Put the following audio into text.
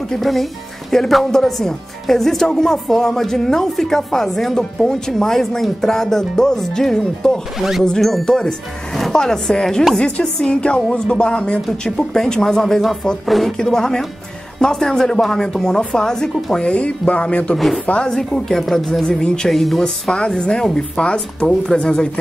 Aqui para mim, e ele perguntou assim, ó, existe alguma forma de não ficar fazendo ponte mais na entrada dos disjuntor, né, dos disjuntores? Olha, Sérgio, existe sim, que é o uso do barramento tipo pente. Mais uma vez uma foto para mim aqui do barramento. Nós temos ali o barramento monofásico, põe aí, barramento bifásico, que é para 220 aí, duas fases, né? O bifásico, ou 380.